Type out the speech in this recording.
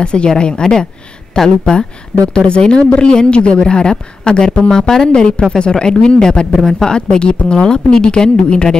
Sejarah yang ada. Tak lupa, Dr. Zainal Berlian juga berharap agar pemaparan dari Profesor Edwin dapat bermanfaat bagi pengelola pendidikan di UIN Raden.